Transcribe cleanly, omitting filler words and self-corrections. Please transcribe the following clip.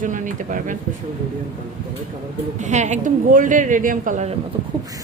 জন্য নিতে পারবেন। Special radium colour করা, কালারগুলো। হ্যাঁ, একদম গোল্ডের রেডিয়াম কালারের মতো, খুব।